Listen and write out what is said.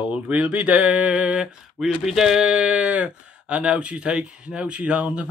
We'll be there, we'll be there. And now she's on the